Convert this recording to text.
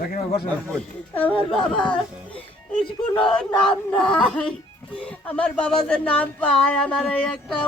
আমার বাবা কোনো নাম নাই। আমার বাবা যে নাম পায়, আমার এই একটা।